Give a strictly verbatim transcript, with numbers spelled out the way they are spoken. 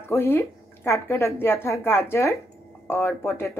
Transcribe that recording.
को ही काट कर रख दिया था गाजर और पोटैटो।